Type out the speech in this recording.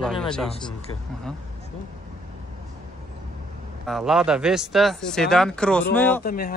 Nima deyish mumkin? Lada Vesta sedan crossmi yo?